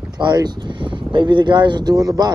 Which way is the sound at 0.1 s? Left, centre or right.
Centre.